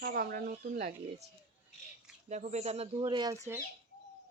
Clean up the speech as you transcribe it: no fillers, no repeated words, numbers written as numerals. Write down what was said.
সব আমরা নতুন লাগিয়েছি। দেখো বেদানা ধরে আছে।